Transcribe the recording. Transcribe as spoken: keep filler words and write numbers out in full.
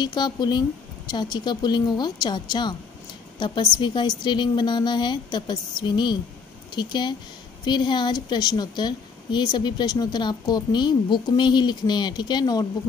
का पुल्लिंग, चाची का पुल्लिंग होगा चाचा। तपस्वी का स्त्रीलिंग बनाना है तपस्विनी, ठीक है। फिर है आज प्रश्नोत्तर। ये सभी प्रश्नोत्तर आपको अपनी बुक में ही लिखने हैं, ठीक है, नोटबुक।